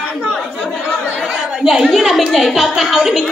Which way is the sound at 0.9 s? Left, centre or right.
Left.